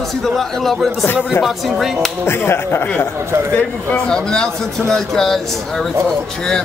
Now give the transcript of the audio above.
See the Latin Lover in the celebrity boxing ring. I'm announcing tonight, guys. I already told the champ.